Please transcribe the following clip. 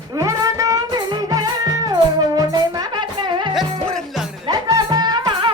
இரண்டு விழிகள் உன்னை மறக்க. தூரம் இல்ல. நெசமா.